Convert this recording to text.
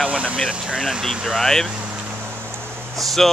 When I made a turn on Dean Drive. So.